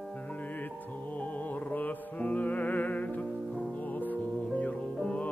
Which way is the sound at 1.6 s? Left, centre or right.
Left.